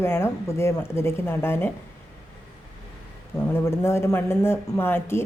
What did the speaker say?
വേണം പുതിയ ഇതിലേക്ക് നടാൻ. നമ്മളിവിടുന്ന് ഒരു മണ്ണിൽ നിന്ന് മാറ്റി.